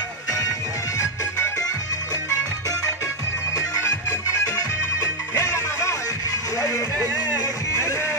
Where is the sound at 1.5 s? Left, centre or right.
Left.